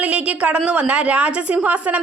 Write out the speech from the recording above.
ലേക്ക് കടന്നുവന്ന രാജസിംഹാസനം.